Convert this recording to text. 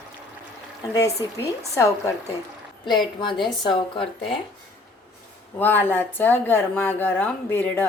Recipe सर्व करते. प्लेटमध्ये सर्व करते. वालाचं गरमागरम बिरडं.